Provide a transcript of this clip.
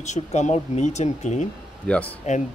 It should come out neat and clean. Yes. And